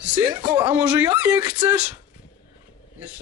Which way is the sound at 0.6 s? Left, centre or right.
Right.